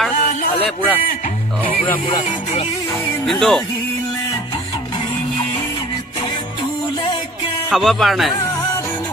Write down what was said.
ভালে পুৰা পুৰা পুৰা। কিন্তু খাব পৰা নাই।